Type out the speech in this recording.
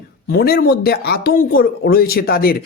মনের মধ্যে আতঙ্ক রয়েছে তাদের।